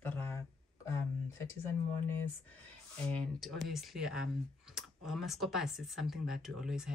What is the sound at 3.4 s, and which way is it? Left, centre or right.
Speech, centre.